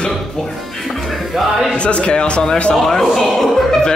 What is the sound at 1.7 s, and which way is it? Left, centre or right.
Speech, left.